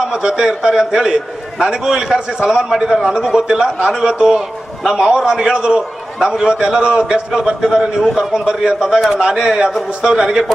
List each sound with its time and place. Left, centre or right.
0.1 s a man's voice: right